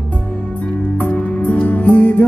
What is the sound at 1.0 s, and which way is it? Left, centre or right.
Music, left.